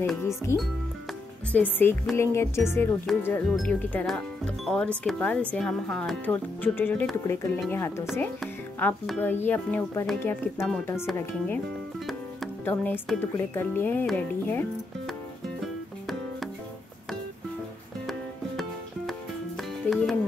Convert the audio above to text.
रहेगी इसकी। उसे सेक भी लेंगे अच्छे से रोटियों की तरह। और उसके बाद इसे हम थोड़े छोटे छोटे टुकड़े कर लेंगे हाथों से। आप ये अपने ऊपर है कि आप कितना मोटा उसे रखेंगे। तो हमने इसके टुकड़े कर लिए हैं, रेडी है। तो ये है।